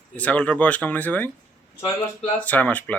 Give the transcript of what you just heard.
এই ছাগলটার বয়স কেমন হয়েছে ভাই? 6 মাস প্লাস। 6 মাস প্লাস।